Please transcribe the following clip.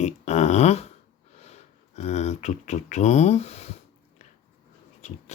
A. Tu.